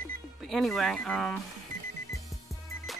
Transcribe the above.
But anyway,